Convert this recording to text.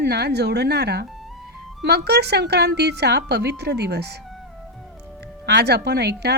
जोडणारा मकर संक्रांतीचा पवित्र दिवस. आज आपण ऐकणार.